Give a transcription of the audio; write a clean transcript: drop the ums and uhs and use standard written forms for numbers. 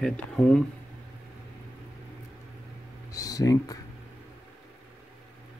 Hit home, sync.